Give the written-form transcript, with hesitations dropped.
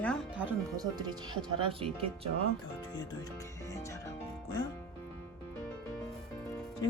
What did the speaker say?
다른 버섯들이 잘 자랄 수 있겠죠. 저 뒤에도 이렇게 자라고 있고요.